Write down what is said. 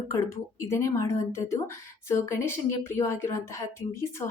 ಕಡುಬು ಇದನ್ನೇ ಮಾಡುವಂಥದ್ದು. ಸೊ ಗಣೇಶನಿಗೆ ಪ್ರಿಯವಾಗಿರುವಂತಹ ತಿಂಡಿ. ಸೊ.